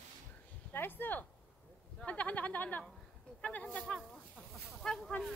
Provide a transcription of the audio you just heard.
나이스. 간다, 간다, 간다, 간다. 간다, 간다, 타. 타고 간다.